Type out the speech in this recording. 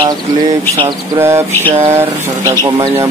klik subscribe, share, serta komennya.